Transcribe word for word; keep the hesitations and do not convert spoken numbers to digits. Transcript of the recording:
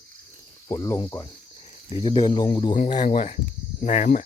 ฝนลงก่อน เดี๋ยวจะเดินลงดูข้างล่างว่า น้ำอ่ะ